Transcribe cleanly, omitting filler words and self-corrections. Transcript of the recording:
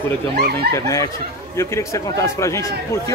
Procura de amor na internet. E eu queria que você contasse pra gente por que